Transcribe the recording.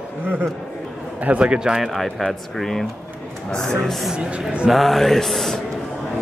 It has like a giant iPad screen. Nice. Nice.